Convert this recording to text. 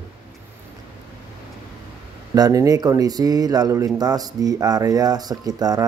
Dan ini kondisi lalu lintas di area sekitaran.